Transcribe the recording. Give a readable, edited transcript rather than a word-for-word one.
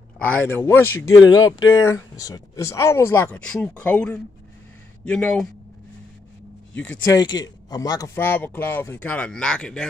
All right, now once you get it up there, it's almost like a true coating, you know. You could take it, a microfiber cloth, and kind of knock it down.